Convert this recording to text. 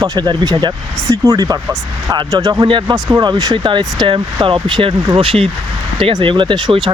10,000 20,000 security purpose. আর যখনই advance করবেন অবশ্যই তার স্ট্যাম্প, তার অফিসের রসিদ, ঠিক আছে, এগুলোতে সই।